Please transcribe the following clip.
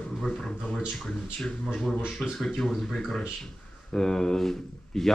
Виправдали очікування? Чи, можливо, щось хотілося б і краще? Я